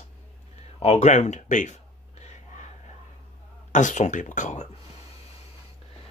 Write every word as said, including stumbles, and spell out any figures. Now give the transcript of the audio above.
Or ground beef, as some people call it.